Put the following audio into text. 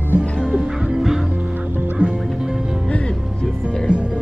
Just staring at her.